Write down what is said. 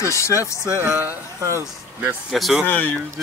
The chef's house. Yes. Yes, sir.